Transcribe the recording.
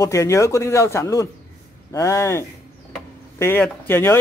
Một thẻ nhớ có tiếng dao sẵn luôn. Đây. Thì thẻ nhớ.